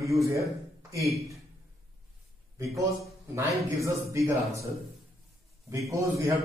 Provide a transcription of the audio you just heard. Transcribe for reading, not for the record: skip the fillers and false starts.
Use here 8 because 9 gives us bigger answer, because we have